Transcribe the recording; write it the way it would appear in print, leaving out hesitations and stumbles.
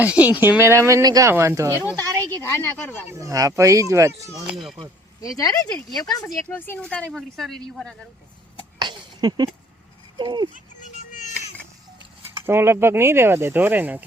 Cameraman ને કાં વાંધો આવે? હેરું તારે કે ઘા ના કરવાનું. હા, પણ ઈ જ વાત છે. એ જરે જરી એવું કામ પછી એકનો સીન ઉતારે મગરી શરીર યુ કરા. તો હું લગભગ નહીં રહેવા દે, ઢોરે નાખે.